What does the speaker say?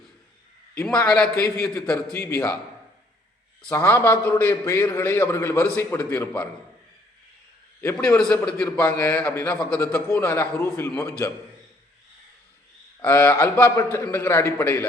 இம்மா அலா கைஃபியத்தி தர்தீபிஹா, சஹாபாக்களுடைய பெயர்களை அவர்கள் வரிசைப்படுத்தி இருப்பார்கள். எப்படி வரிசைப்படுத்தி இருப்பாங்க அப்படின்னா, ஃபக்கத் தக்கூன் அலா ஹுரூஃபில் முஅஜம், அல்பாபெட் என்கிற அடிப்படையில்.